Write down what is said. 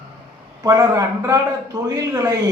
பலர் அன்றாட தொழில்களை.